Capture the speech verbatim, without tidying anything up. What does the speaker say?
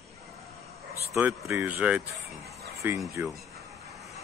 Стоит приезжать в Индию.